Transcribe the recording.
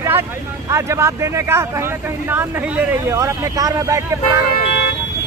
आज जवाब देने का कहीं ना कहीं नाम नहीं ले रही है और अपने कार में बैठ के फरार हो गई।